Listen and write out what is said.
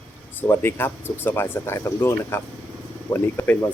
สวัสดีครับ สุขสบายสไตล์ทองด้วงนะครับ วันนี้ก็เป็นวัน